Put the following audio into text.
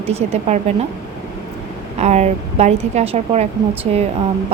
খেতে পারবে না। আর বাড়ি থেকে আসার পর এখন হচ্ছে।